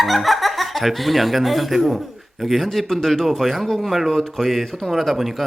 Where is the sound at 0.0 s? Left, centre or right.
Centre.